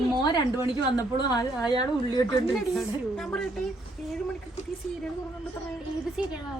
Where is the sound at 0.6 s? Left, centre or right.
Centre.